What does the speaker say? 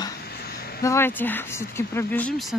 Давайте все-таки пробежимся.